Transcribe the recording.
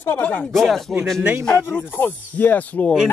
Go. Yes, Lord In the name of Every root cause. Yes, Lord.